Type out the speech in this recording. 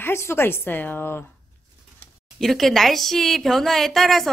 할 수가 있어요. 이렇게 날씨 변화에 따라서.